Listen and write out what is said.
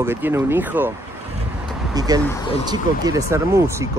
Que tiene un hijo y que el chico quiere ser músico.